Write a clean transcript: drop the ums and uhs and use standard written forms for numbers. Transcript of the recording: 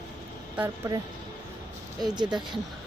তারপরে এই যে দেখেন।